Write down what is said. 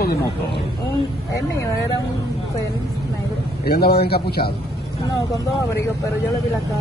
De motor. El mío era un Fénix negro. ¿Ellos andaban encapuchados? No, con dos abrigos, pero yo le vi la cara.